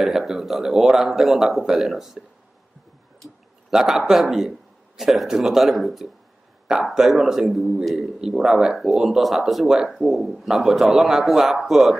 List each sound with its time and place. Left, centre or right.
0.0 s a man's voice: centre
3.7 s a man's voice: centre